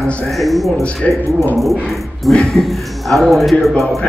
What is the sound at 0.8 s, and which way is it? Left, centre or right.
Speech, left.